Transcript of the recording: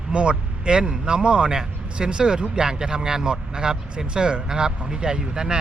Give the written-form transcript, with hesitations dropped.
โหมด N normal เนี่ยเซ็นเซอร์ทุกอย่างจะทำงานหมดนะครับเซ็นเซอร์นะครับของ DJI อยู่ด้านหน้า